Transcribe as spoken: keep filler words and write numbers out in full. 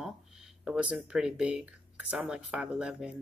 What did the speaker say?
It wasn't pretty big 'cause I'm like five eleven.